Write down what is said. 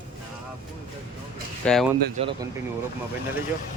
કાંઈ વાંધો નહીં, ચલો કન્ટિન્યુ વ્લોગમાં બને લેજો.